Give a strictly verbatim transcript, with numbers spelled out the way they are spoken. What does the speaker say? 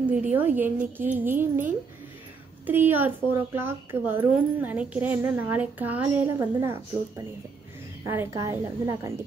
Video என்னைக்கு evening three or four o'clock வரும்னு நினைக்கிறேன். என்ன நாளை காலையில் வந்து நான் அப்லோட் பண்ணிடுவேன். நாளை காலையில் வந்து நான் கண்டிப்பாக.